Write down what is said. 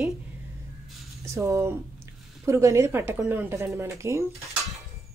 So పురుగు అనేది పట్టకుండా ఉంటుందండి మనకి.